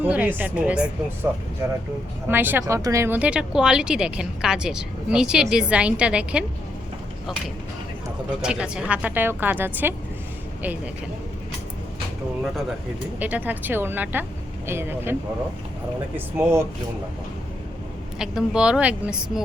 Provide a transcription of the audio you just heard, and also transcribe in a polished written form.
একটা ড্রেস, একদম সফট, যারা একটু মাইশা কটনের মধ্যে। এটা কোয়ালিটি দেখেন কাজের, নিচে ডিজাইনটা দেখেন। ওকে, ঠিক আছে, হাতাটায়ও কাজ আছে। এই দেখেন, এটা ওড়নাটা দেখিয়ে দিই। এটা থাকছে ওড়নাটা, এই দেখেন, বড় আর অনেক স্মুথ ওড়নাটা, একদম বড়, একদম স্মুথ।